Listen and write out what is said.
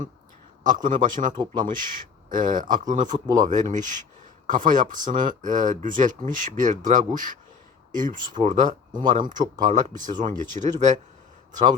Aklını başına toplamış, aklını futbola vermiş, kafa yapısını düzeltmiş bir Draguş Eyüpspor'da umarım çok parlak bir sezon geçirir ve Trabzon.